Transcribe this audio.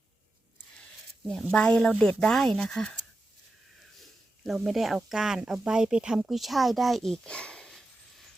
เนี่ยใบเราเด็ดได้นะคะ เราไม่ได้เอาก้าน เอาใบไปทำกุ้ยช่ายได้อีก